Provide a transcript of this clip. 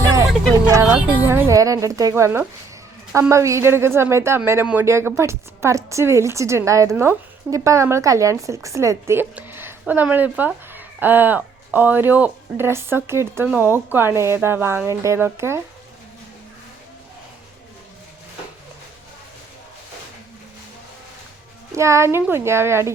കുഞ്ഞാവ നേരെ എന്റെ അടുത്തേക്ക് വന്നു. അമ്മ വീഡിയോ എടുക്കുന്ന സമയത്ത് അമ്മേന്റെ മുടിയൊക്കെ പറിച്ച് വലിച്ചിട്ടുണ്ടായിരുന്നു. ഇതിപ്പോൾ നമ്മൾ കല്യാൺ സിൽക്സിലെത്തി. അപ്പോൾ നമ്മളിപ്പോൾ ഓരോ ഡ്രസ്സൊക്കെ എടുത്ത് നോക്കുവാണ് ഏതാ വാങ്ങണ്ടേന്നൊക്കെ. ഞാനും കുഞ്ഞാവയാണ്.